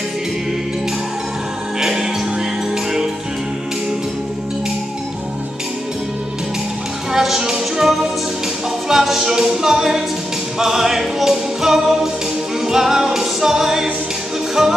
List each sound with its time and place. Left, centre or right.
1.8 s music: centre
7.1 s a sound: centre
7.7 s music: centre